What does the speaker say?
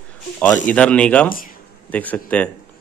और इधर निगम देख सकते हैं।